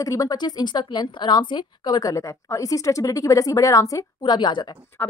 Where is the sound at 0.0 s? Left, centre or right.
Left.